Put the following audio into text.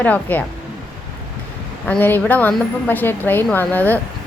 ഓക്കെയാണ്. അങ്ങനെ ഇവിടെ വന്നപ്പം പക്ഷേ ട്രെയിൻ വന്നത്.